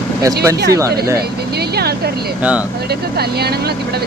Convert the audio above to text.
Expensive ആണ് അല്ലേ? വലിയ വലിയ ആൾക്കാരില്ലേ, അവരുടെയൊക്കെ കല്യാണങ്ങളൊക്കെ ഇവിടെ.